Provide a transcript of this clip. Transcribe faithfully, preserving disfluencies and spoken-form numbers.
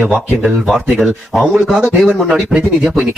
வாக்கியங்கள், வார்த்தைகள் அவங்களுக்காக தேவன் முன்னாடி பிரதிநிதியா போய் நிக்க.